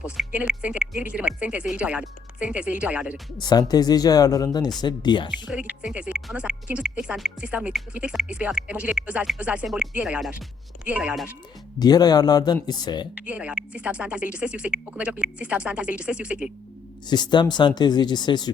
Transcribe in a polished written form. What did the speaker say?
Post. Genel. Geri bildirim. Sentezleyici ayarları. Sentezleyici ayarları. Sentezleyici ayarlarından ise diğer. Yukarı git. Sentezleyici. Ana sen. İkinci. Tek sen. Sistem met. Tek sen. SPA. Emoji. Özel. Özel sembol. Diğer ayarlar. Diğer ayarlar. Diğer ayarlardan ise Diğer ayar. Sistem sentezleyici ses yüksek. Okunacak bir. Sistem sentezleyici ses yüksekliği. Sistem sentezleyici ses.